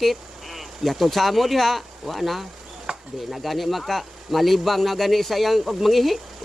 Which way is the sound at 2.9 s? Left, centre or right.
Right.